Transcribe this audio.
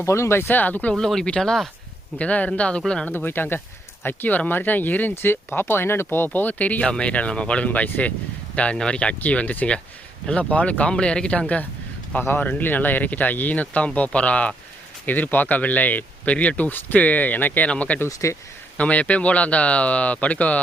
Balloon பாய்ஸை அதுக்குள்ளே உள்ளே ஓடி போயிட்டாளா? இங்கே தான் இருந்தால் அதுக்குள்ளே நடந்து போயிட்டாங்க. அக்கி வர மாதிரி தான் இருந்துச்சு. பாப்பா என்னன்னு போக போக தெரியும். மயிரா நம்ம பலூன் பாய்ஸு இந்த வரைக்கும் அக்கி வந்துச்சுங்க. நல்லா பால் காம்பில் இறக்கிட்டாங்க. ஆஹா, ரெண்டுலையும் நல்லா இறக்கிட்டா. ஈனத்தான் போப்பறா, எதிர்பார்க்கவில்லை. பெரிய டூஸ்ட்டு எனக்கே, நமக்கே டூஸ்ட்டு. நம்ம எப்பயும் போல் அந்த படுக்க.